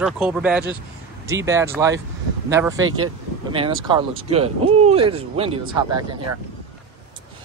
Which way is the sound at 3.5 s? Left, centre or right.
Centre.